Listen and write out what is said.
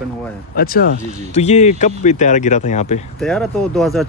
हुआ है। अच्छा जी। तो ये कब तैयारा गिरा था यहाँ पे? तैयारा तो 2000।